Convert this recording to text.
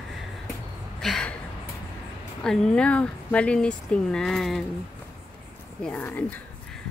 Ano, malinis tingnan. Yan.